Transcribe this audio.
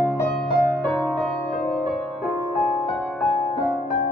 (no speech)